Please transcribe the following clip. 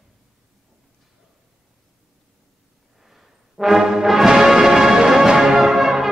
(no speech)